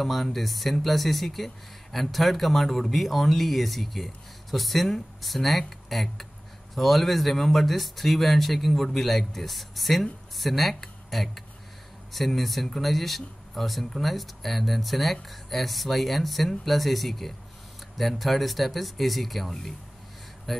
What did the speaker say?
Command is SYN plus ACK, and third command would be only ACK. So SYN, SYNACK, ACK. So always remember this three-way handshaking would be like this: SYN, SYNACK, ACK. SYN means synchronization or synchronized, and then SYNACK, SYN, SYN plus ACK. Then third step is ACK only. Right.